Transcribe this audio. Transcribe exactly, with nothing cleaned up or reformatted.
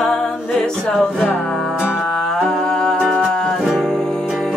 De saudade.